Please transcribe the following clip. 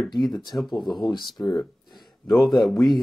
Indeed the temple of the Holy Spirit. Know that we